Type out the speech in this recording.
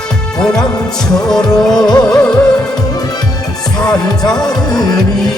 모낭처럼 산자르니.